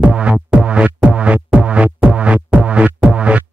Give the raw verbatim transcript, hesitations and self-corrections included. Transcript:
(no speech)